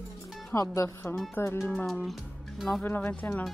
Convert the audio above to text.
Roda Fanta limão, 9,99.